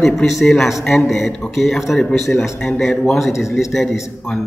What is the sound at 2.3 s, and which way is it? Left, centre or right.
A man's voice, centre.